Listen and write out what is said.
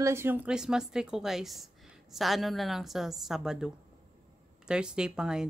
Yung Christmas tree ko, guys. Sa ano na lang sa Sabado. Thursday pa ngayon.